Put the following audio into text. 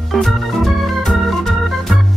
(no speech)